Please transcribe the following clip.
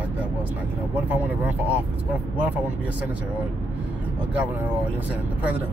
Like that was not, you know, what if I want to run for office? What if I want to be a senator or a governor or, you know what I'm saying, the president?